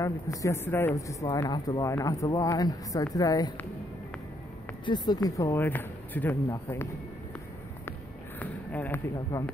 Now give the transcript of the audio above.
Because yesterday it was just line after line after line. So today, just looking forward to doing nothing. And I think I've gone